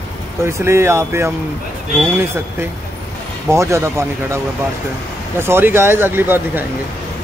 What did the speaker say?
तो इसलिए यहाँ पे हम घूम नहीं सकते, बहुत ज़्यादा पानी खड़ा हुआ है बारिश का। तो सॉरी गाइस, अगली बार दिखाएंगे।